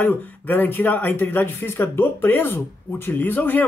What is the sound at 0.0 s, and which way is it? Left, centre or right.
Speech, left.